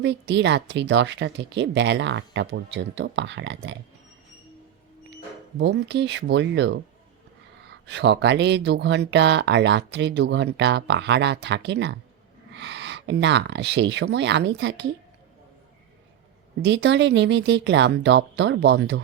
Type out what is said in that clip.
ব্যক্তি রাত্রি 10টা থেকে বেলা 8টা পর্যন্ত পাহারা দেয়। ব্যোমকেশ বলল, সকালে 2 ঘন্টা আর রাত্রে 2 ঘন্টা পাহারা থাকে না? না, সেই সময় আমি থাকি। দ্বিতলে নেমে দেখলাম দপ্তর বন্ধ।